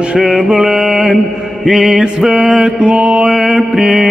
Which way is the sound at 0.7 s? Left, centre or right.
Centre.